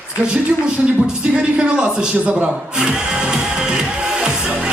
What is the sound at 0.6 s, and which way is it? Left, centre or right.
A man's voice, centre.